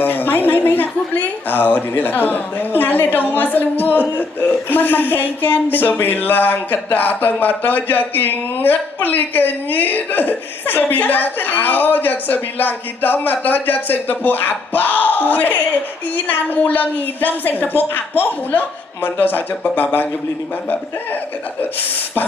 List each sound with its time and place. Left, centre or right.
0.0 s speech: left